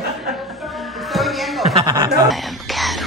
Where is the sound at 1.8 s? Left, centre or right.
Centre.